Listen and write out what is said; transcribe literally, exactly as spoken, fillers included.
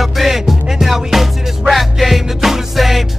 Up in. And now we into this rap game to do the same.